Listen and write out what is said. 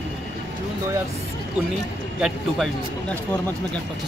June 2019 GAT 250। Next 4 months में gate 25।